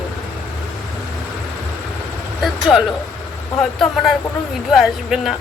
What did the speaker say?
তা চলো, হয়তো আমার আর কোনো ভিডিও আসবে না।